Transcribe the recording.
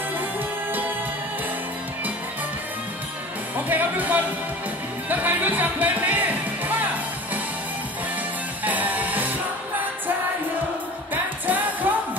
โอเคครับทุกคน ถ้าใครรู้จักเพลงนี้มา แอบหลงรักเธออยู่แต่เธอคง